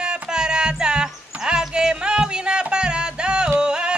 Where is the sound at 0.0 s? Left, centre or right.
Centre.